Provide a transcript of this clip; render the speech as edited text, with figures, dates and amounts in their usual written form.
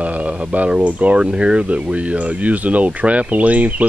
About our little garden here that we used an old trampoline, flipped